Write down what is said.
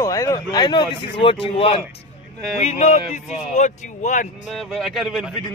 I know this is what you want. We know this is what you want. Never. I can't even fit in.